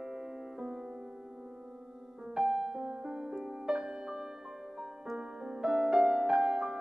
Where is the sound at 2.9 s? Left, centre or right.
Right.